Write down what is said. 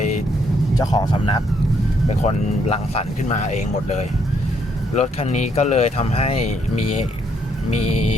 เจ้าของสำนัก เป็นคนรังสรรค์ขึ้นมาเองหมดเลย รถคันนี้ก็เลยทำให้มี